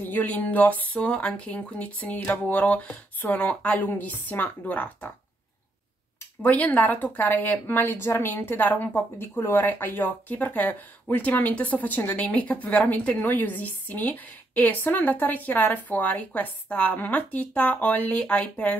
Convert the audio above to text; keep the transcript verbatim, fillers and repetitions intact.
Io li indosso anche in condizioni di lavoro, sono a lunghissima durata. Voglio andare a toccare, ma leggermente, dare un po' di colore agli occhi, perché ultimamente sto facendo dei make up veramente noiosissimi e sono andata a ritirare fuori questa matita Only Eye.